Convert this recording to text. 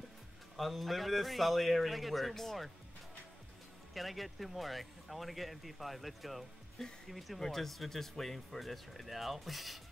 Unlimited Salieri works. Two more. Can I get two more? I want to get NP5. Let's go. Give me two more. We're just waiting for this right now.